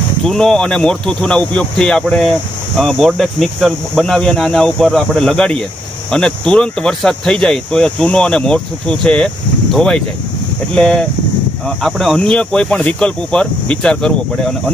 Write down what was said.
ચૂનો અને મોરથુથુના ઉપયોગથી આપણે બોર્ડેક્સ મિક્સર બનાવી અને આના ઉપર આપણે લગાડીએ અને તુરંત વરસાદ થઈ જાય તો એ ચૂનો અને મોરથુથું છે એ ધોવાઈ જાય. એટલે આપણે અન્ય કોઈ પણ વિકલ્પ ઉપર વિચાર કરવો પડે અને.